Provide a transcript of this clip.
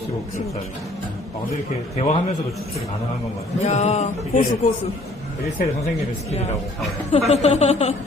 15kg짜리. 아, 근데 이렇게 대화하면서도 추출이 가능한 건가요? 야, 고수, 고수. 1세대 선생님의 스킬이라고.